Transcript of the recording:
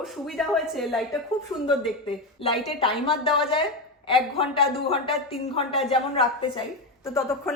সুবিধা হয়েছে, লাইটটা খুব সুন্দর দেখতে। লাইটে টাইমার দেওয়া যায়, 1 ঘন্টা, 2 ঘন্টা, 3 ঘন্টা যেমন রাখতে চাই, তো ততক্ষণ।